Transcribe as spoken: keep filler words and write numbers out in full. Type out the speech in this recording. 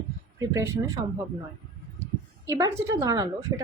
প্রিপারেশনে সম্ভব নয়। এবার যেটা দাঁড়ালো সেটা।